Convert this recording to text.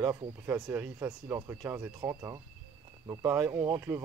Là, on peut faire la série facile entre 15 et 30. Hein. Donc pareil, on rentre le